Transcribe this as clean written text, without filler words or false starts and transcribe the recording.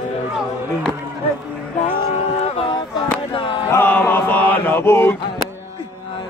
Abafana bonke.